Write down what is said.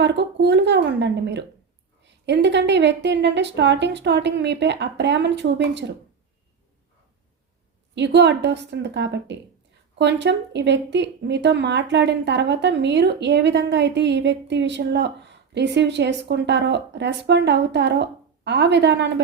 వరకు కూల్గా ఉండండి మీరు. ఎందుకంటే ఈ వ్యక్తి ఏంటంటే స్టార్టింగ్ మీపై ఆ ప్రేమను చూపించరు, ఈగో అడ్డొస్తుంది కాబట్టి. కొంచెం ఈ వ్యక్తి మీతో మాట్లాడిన తర్వాత మీరు ఏ విధంగా అయితే ఈ వ్యక్తి విషయంలో రిసీవ్ చేసుకుంటారో, రెస్పాండ్ అవుతారో ఆ విధానాన్ని.